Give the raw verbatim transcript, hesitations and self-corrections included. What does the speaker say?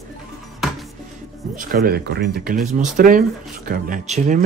Su cable de corriente que les mostré, su cable H D M